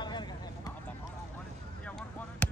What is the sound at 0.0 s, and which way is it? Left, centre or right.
Vehicle, centre.